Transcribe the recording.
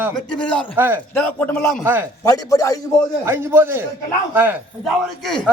வெற்றி பெறுகிறார். தேவ கூட்டம் எல்லாம் படிப்படி அழிஞ்சு போகுது. அழிஞ்சு போகுது. தேவருக்கு.